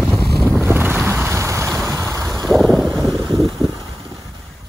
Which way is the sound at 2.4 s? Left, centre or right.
Centre.